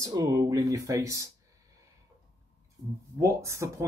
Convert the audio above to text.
All in your face. What's the point?